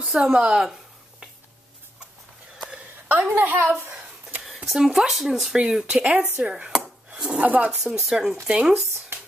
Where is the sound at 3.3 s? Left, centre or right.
Right.